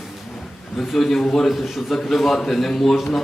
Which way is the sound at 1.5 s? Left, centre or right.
Centre.